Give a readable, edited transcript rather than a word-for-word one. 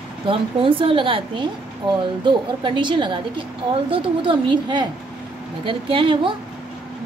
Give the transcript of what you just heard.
तो हम कौन सा लगाते हैं? ऑल्दो, और कंडीशन लगाते हैं कि ऑल्दो तो वो तो अमीर है, मगर क्या है वो?